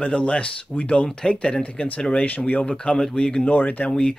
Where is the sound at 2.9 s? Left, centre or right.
Centre.